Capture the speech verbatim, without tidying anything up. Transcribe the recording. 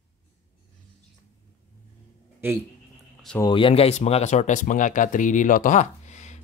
eight. So yan guys, mga kasortes, mga ka three D Lotto ha.